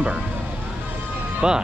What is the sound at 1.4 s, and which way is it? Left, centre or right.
Speech, centre.